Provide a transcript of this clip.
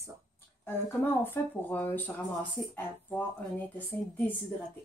Comment on fait pour se ramasser à avoir un intestin déshydraté?